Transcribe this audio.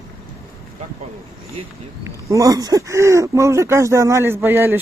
Так положено. Есть, нет. Мы уже каждый анализ боялись.